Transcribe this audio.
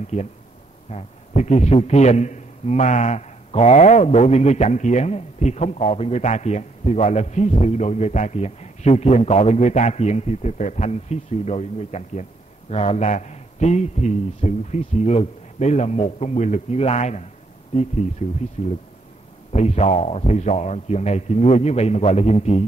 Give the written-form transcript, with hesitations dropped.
Kiến. Thì cái sự kiện mà có đối với người chánh kiến thì không có với người tà kiến, thì gọi là phi sự đối với người tà kiến. Sự kiện có với người tà kiến thì trở thành phi sự đối với người chánh kiến, gọi là tri thị sự phi sự lực. Đây là một trong 10 lực Như Lai này, tri thị sự phi sự lực. Thấy rõ chuyện này, thì người như vậy mà gọi là hiền trí.